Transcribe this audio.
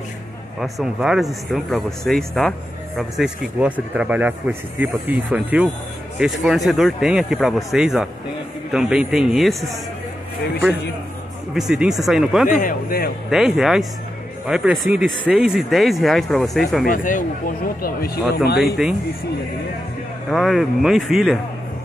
Ó, são várias estampas pra vocês, tá? Pra vocês que gostam de trabalhar com esse tipo aqui infantil, esse fornecedor tem aqui pra vocês, ó. Também tem esses. O vestidinho está saindo quanto? 10 reais, 10 reais. Olha, precinho de 6 e 10 reais pra vocês, família. Mas é o conjunto, vestido. Ó, também tem. E filha, entendeu? Ah, mãe e filha.